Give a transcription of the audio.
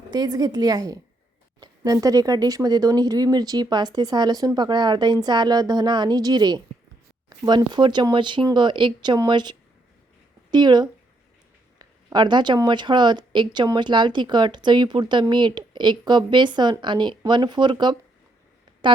तेच घेतली आहे. नंतर एका डिशमध्ये 2 हिरवी मिरची, 5 ते 6 लसूण पाकळ्या, अर्धा इंच आलं, धना आणि जिरे, 1/4 चम्मच हिंग, 1 चम्मच तीळ, अर्धा चम्मच हळद, 1 चम्मच लाल तिखट, चवीपुरतं मीठ, 1 कप बेसन आणि 1/4 कप.